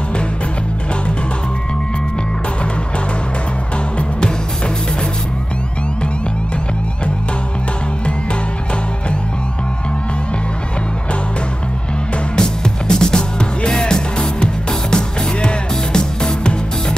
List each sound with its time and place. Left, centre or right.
12.4 s music: centre